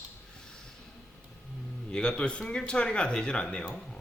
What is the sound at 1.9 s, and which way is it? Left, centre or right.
Speech, centre.